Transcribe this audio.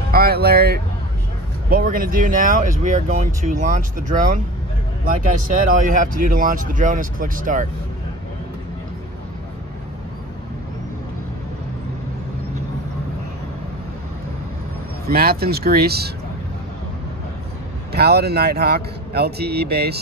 All right, Larry, what we're gonna do now is we are going to launch the drone. Like I said, all you have to do to launch the drone is click start. From Athens, Greece, Paladin Nighthawk, LTE base.